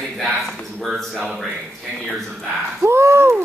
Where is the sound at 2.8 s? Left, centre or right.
Right.